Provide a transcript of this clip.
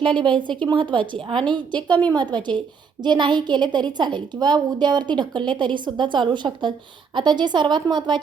लिहायचं की महत्त्वाचे आणि जे कमी महत्त्वाचे, जे नाही केले तरी चालेल किंवा उद्यावरती ढकलले तरीसुद्धा चालू शकतात. आता जे सर्वात महत्त्वाचे.